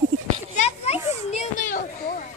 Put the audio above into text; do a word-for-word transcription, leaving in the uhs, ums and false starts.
That's like his new little toy.